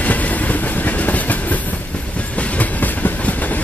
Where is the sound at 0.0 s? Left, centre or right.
Left.